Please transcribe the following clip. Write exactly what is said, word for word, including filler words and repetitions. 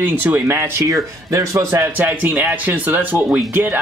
To a match here. They're supposed to have tag team action, so that's what we get.